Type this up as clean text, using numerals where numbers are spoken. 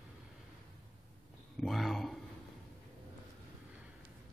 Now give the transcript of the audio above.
Wow.